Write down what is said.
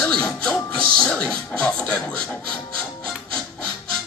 Silly, don't be silly, puffed Edward.